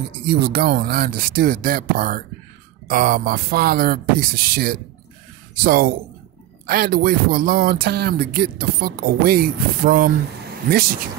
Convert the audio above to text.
He was gone. I understood that part. My father, piece of shit. So I had to wait for a long time to get the fuck away from Michigan.